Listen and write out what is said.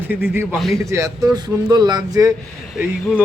দিদি বানিয়েছে, এত সুন্দর লাগছে এইগুলো।